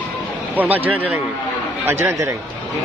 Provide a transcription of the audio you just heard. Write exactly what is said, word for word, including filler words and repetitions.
Pun panjenengan dereng. Panjenengan dereng.